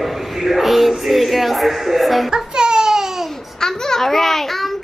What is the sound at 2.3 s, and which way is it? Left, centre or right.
Baby cry, right.